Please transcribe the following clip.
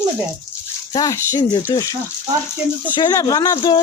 Mı ben? Ha şimdi dur. Bahçemizde Şöyle bana doğru.